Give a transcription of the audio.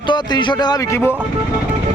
তো 300 টাকা বিকিব।